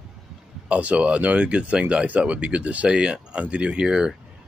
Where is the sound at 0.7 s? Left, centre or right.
Right.